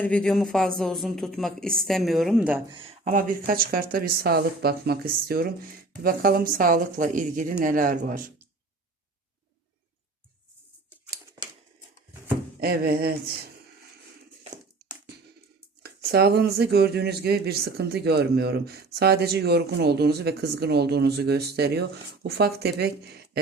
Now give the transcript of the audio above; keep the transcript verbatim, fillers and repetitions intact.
Videomu fazla uzun tutmak istemiyorum da ama birkaç kartta bir sağlık bakmak istiyorum. Bir bakalım sağlıkla ilgili neler var. Evet. Sağlığınızı gördüğünüz gibi bir sıkıntı görmüyorum. Sadece yorgun olduğunuzu ve kızgın olduğunuzu gösteriyor. Ufak tefek